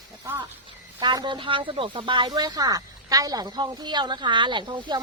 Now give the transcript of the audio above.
แล้วก็การเดินทางสะดวกสบายด้วยค่ะ ใกล้แหล่งท่องเที่ยวนะคะ แหล่งท่องเที่ยว